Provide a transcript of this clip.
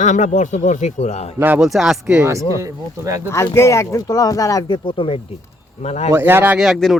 আমরা বর্ষ বর্ষই করা হয়। না, বলছে আজকে। আজকে একদিন তোলা হচ্ছে আর আজকে প্রথম একদিন, মানে ও, এর আগে একদিন।